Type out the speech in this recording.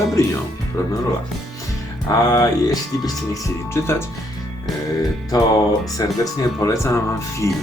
Cabrinho w pewną rolach. A jeśli byście nie chcieli czytać, to serdecznie polecam wam film.